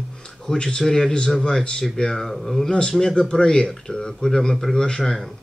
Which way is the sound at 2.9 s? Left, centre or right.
Centre.